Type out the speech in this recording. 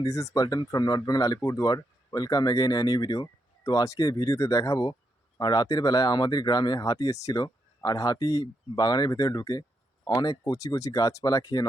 This is Paltan from North Bengal Alipurduar. Welcome again a new video. তো আজকে ভিডিওতে দেখাবো রাতের বেলায় আমাদের গ্রামে হাতি এসেছিল, আর হাতি বাগানের ভেতরে ঢুকে অনেক কচি কচি গাছপালা খেয়ে।